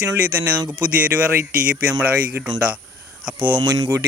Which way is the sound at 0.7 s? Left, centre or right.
Right.